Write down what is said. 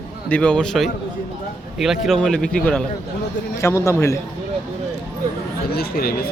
দিবে অবশ্যই। এগুলা কিরকম হইলে বিক্রি করে আলাম, কেমন দাম হইলে? 40 করে।